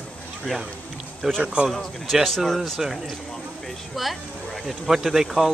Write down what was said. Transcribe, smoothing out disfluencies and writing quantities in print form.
Yeah. Those are called jesses, or what? What do they call